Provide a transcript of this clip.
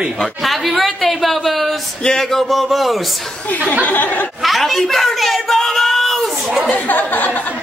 Happy birthday, Bobos! Yeah, go Bobos! Happy birthday, Bobos!